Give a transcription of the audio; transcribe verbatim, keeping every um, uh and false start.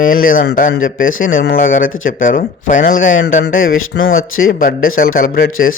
ఏం లేదంట అని చెప్పేసి నిర్మలా గారు అయితే చెప్పారు. ఫైనల్ గా ఏంటంటే విష్ణు వచ్చి బర్త్డే సెలబ్రేట్ చేసి.